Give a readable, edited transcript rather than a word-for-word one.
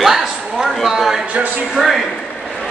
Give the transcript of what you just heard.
Last worn by Jesse Crane.